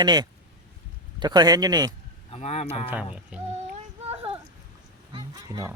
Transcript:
นี่ จะเคยเห็นอยู่นี่ เอามา มา ทำท่าบ่อยากเห็น พี่น้อง